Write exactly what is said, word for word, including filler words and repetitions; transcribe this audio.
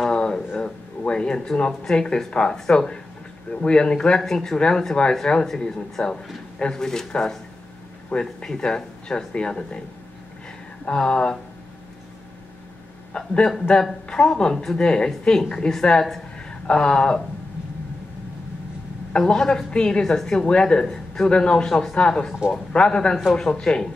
Uh, way and do not take this path. So we are neglecting to relativize relativism itself, as we discussed with Peter just the other day. Uh, the, the problem today, I think, is that uh, a lot of theories are still wedded to the notion of status quo rather than social change.